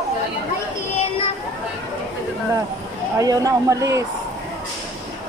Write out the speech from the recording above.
Hi, Ken. Wala. Ayaw na umalis.